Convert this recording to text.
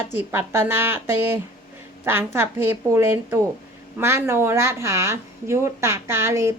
Sacchipattanā tesaṃ sabbe pūrentu manorathā. Yuttakāle